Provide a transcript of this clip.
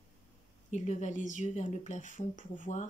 Il leva les yeux vers le plafond pour voir.